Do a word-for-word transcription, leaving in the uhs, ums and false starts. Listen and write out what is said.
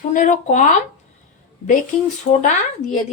স্পুনেরও কম baking soda দিয়ে।